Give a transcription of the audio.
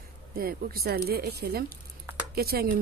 Ve bu güzelliği ekelim. Geçen gün